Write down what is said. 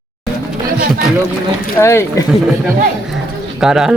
કારા.